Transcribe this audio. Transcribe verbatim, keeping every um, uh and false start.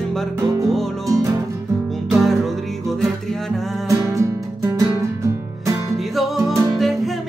Embarcó Colón junto a Rodrigo de Triana. Y donde